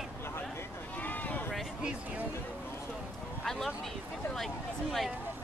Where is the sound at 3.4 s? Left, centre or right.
Centre.